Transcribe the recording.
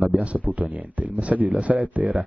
Abbiamo saputo niente. Il messaggio di La Salette era: